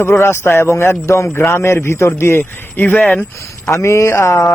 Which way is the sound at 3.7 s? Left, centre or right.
Left.